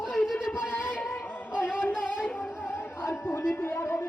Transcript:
দিতে পারে ওই অন্যায় আর কুনীতি আর।